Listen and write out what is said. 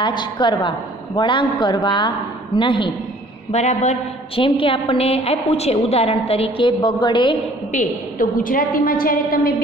જ કરવા, વળાંક કરવા નહીં, બરાબર? જેમ કે આપણને આપ્યું છે ઉદાહરણ તરીકે બગડે બે, તો ગુજરાતીમાં જ્યારે તમે